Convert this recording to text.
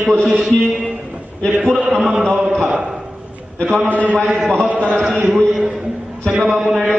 कोशिश की। एक पुरअमन दौर था, इकोनॉमी वाइज बहुत तरक्की हुई। चंद्रबाबू नायडू।